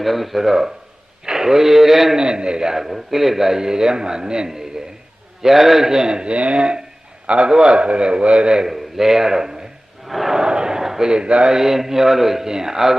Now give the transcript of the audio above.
လုံးဆိုတော့ ကိုရေထဲနဲ့နေတာကို ကိလေသာရေထဲမှာနစ်နေတယ်။ ကြားလို့ရှိရင်ဖြင့် အာသဝဆိုတဲ့ဝဲတဲ့ကိုလဲရတော့မယ်။ ကိလေသာရေမျောလို့ရှိရင် အာ